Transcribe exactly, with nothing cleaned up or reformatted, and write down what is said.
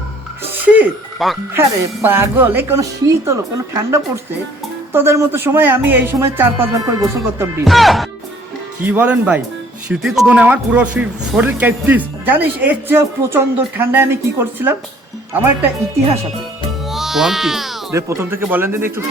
শীত? আরে পাগল, এই কোনো শীত হলো, কোনো ঠান্ডা পড়ছে? তোদের মতো সময় আমি এই সময় চার পাঁচবার করে গোসল করতাম দিন। কি বলেন ভাই, শীতে তো আমার পুরো শরীর- শরীর কাঁপতিস। জানিস, এর চেয়ে প্রচন্ড ঠান্ডায় আমি কি করছিলাম? আমার একটা ইতিহাস আছে। কোন কি? যে প্রথম থেকে বলেন দিন একটু।